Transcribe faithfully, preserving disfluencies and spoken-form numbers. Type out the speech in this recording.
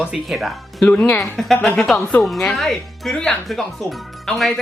Secret อะ ลุ้นไง มันคือกล่องสุ่มไง ใช่ คือทุกอย่างคือกล่องสุ่ม เอาไง